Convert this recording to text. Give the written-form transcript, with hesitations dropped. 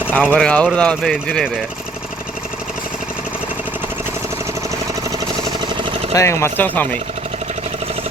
பாருங்க, அவர் தான் வந்து இன்ஜினியரு. எங்கள் மச்சான் சாமி.